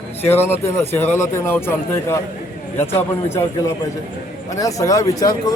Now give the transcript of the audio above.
शहराला ते नाव चालतंय का, याचा आपण विचार केला पाहिजे. आणि हा सगळा विचार करून.